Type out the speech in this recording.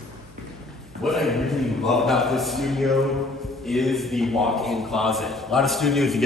What I really love about this studio is the walk-in closet. A lot of studios you get